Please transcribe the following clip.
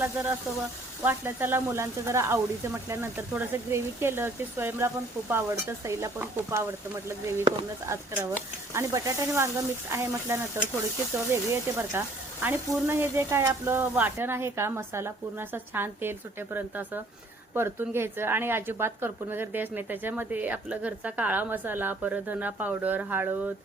जर असं वाटलं त्याला मुलांचं जरा आवडीचं म्हटल्यानंतर थोडंसं ग्रेव्ही केलं की स्वयंला पण खूप आवडतं, सईला पण खूप आवडतं. म्हटलं ग्रेव्ही करूनच आज करावं. आणि बटाटा आणि वांगं मिक्स आहे म्हटल्यानंतर थोडीशी चव वेगळी येते बरं का. आणि पूर्ण हे जे काय आपलं वाटण आहे का मसाला, पूर्ण असं छान तेल सुटेपर्यंत असं परतून घ्यायचं आणि अजिबात करपून वगैरे द्यायचं नाही. त्याच्यामध्ये आपलं घरचा काळा मसाला, परत धना पावडर, हळद.